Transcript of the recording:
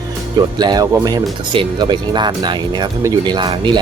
หยดแล้วก็ไม่ให้มันกระเซ็นเข้าไปข้างด้านในนะครับให้มันอยู่ในรางนี่แหละ